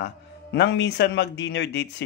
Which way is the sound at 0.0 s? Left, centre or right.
Left.